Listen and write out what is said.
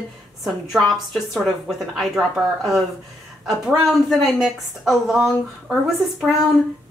Some drops, just sort of with an eyedropper of a brown that I mixed along, or was this brown?